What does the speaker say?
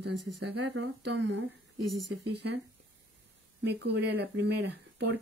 Entonces agarro, tomo y si se fijan, me cubre a la primera. ¿Por